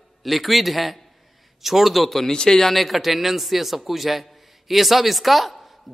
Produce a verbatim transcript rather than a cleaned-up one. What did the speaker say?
Liquid है, छोड़ दो तो नीचे जाने का टेंडेंसी है, सब कुछ है। ये सब इसका।